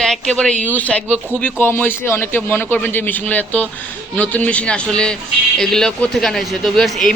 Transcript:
একেবারে ইউজ একবার খুবই কম হয়েছে। অনেকে মনে করবেন যে মেশিনগুলো এত নতুন মেশিন, আসলে এগুলো কোথায় আনা হয়েছে। তো ভিউয়ার্স, এই